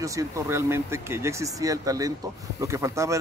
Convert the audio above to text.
Yo siento realmente que ya existía el talento, lo que faltaba